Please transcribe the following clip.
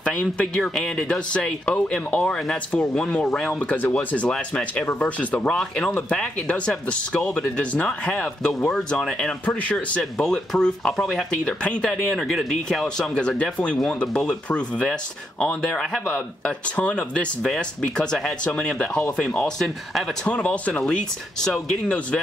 Fame figure, and it does say OMR, and that's for one more round because it was his last match ever versus The Rock. And on the back, it does have the skull, but it does not have the words on it, and I'm pretty sure it said bulletproof. I'll probably have to either paint that in or get a decal or something because I definitely want the bulletproof vest on there. I have a ton of this vest because I had so many of that Hall of Fame Austin. I have a ton of Austin Elites, so getting those